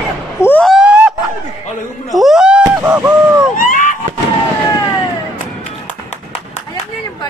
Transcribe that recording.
Ayam.